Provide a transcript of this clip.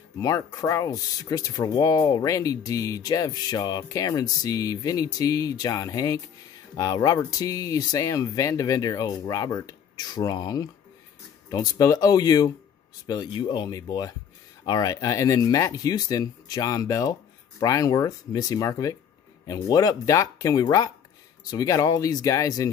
Mark Kraus, Christopher Wall, Randy D, Jeff Shaw, Cameron C, Vinny T, John Hank, Robert T, Sam Vandevender, oh, Robert Trong. Don't spell it O-U, spell it U-O me, boy. All right, and then Matt Houston, John Bell, Brian Worth, Missy Markovic, and what up, Doc? Can we rock? So we got all these guys in